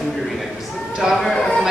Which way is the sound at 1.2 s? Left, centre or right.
Centre.